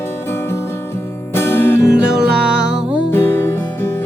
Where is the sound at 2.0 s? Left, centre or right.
Centre.